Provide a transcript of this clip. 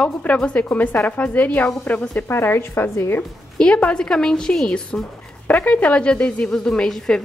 Algo para você começar a fazer e algo para você parar de fazer. E é basicamente isso. Para a cartela de adesivos do mês de fevereiro,